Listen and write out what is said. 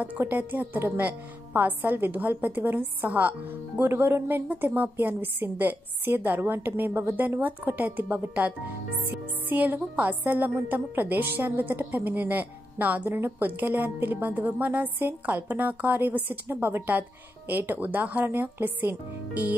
කොට ඇති අතරම පාසල් විදුහල්පතිවරුන් සහ ගුරුවරුන් මෙන්ම දෙමාපියන් විසින්ද සිය දරුවන්ට මේ බව දැනුවත් කොට ඇති බවටත් සියලුම පාසල් ළමුන් තම ප්‍රදේශයන් වෙතට පැමිණෙන නාඳුනන පුද්ගලයන් පිළිබඳව මනසෙන් කල්පනාකාරීව සිටින බවටත් එයට උදාහරණයක් ලෙසින් ඊයේ.